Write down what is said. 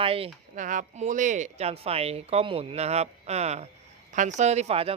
นะครับมูเล่จานไฟก็หมุนนะครับ พันเซอร์ที่ฝาจาน